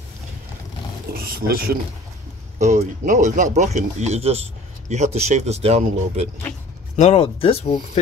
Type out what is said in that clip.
Solution. Oh no, it's not broken. You have to shave this down a little bit. No, this will fit.